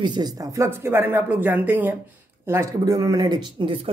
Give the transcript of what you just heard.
विशेषता। फ्लक्स के बारे में आप लोग जानते ही हैं, लास्ट के वीडियो में मैंने डिस्कस।